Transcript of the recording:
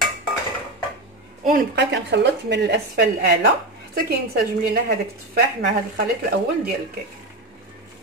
ونبقى كنخلط من الأسفل للأعلى حتى كينسجم لينا هذاك التفاح مع هذا الخليط الأول ديال الكيك.